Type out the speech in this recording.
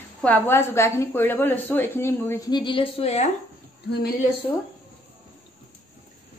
খোৱা বোৱা যোগাৰখিনি কৰি ল'ব লৈছোঁ। এইখিনি মুড়িখিনি দি লৈছোঁ, এয়া ধুই মেলি লৈছোঁ।